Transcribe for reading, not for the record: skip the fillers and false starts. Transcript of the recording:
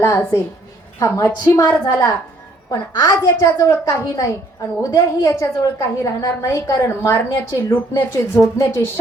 असेल. हा मच्छीमार झाला, पण आज याच्याजवळ काही नाही आणि उद्याही याच्याजवळ काही राहणार नाही, कारण मारण्याचे, लुटण्याचे, झोडण्याचे.